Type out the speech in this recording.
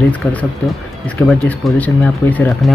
कर सकते हो। इसके बाद जिस पोजीशन में आपको इसे रखना है।